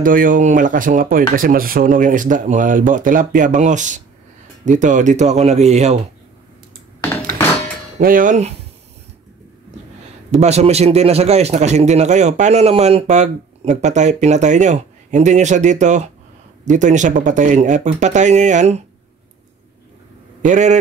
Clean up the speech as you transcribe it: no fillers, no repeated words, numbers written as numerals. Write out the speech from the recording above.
Yung malakas ang apoy kasi masusunog yung isda, mga albo, tilapia, bangos. Dito ako nag-iihaw. Ngayon, 'di ba sumisindi na sa guys, nakasindi na kayo. Paano naman pag nagpatay, pinatay nyo? Hindi nyo sa dito nyo sa papatayin. Pagpatay nyo yan, i